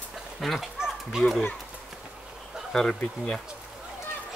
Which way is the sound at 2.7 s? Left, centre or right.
Centre.